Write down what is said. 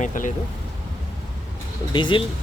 అవుతలేదు. డీజిల్.